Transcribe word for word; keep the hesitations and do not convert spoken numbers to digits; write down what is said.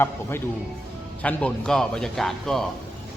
ครับผมให้ดู ชั้นบนก็บรรยากาศก็